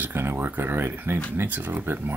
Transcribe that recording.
It's going to work out all right. It needs a little bit more.